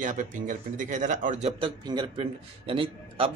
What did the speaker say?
यहाँ पे फिंगरप्रिंट दिखाई दे रहा है। और जब तक फिंगरप्रिंट यानी अब।